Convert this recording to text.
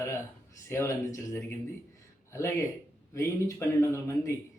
ద్వారా సేవలు అందించడం జరిగింది. అలాగే 1000 నుంచి 1200 మంది.